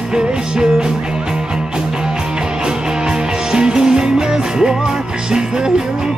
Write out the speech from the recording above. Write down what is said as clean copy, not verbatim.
She's a nameless war, she's a hero.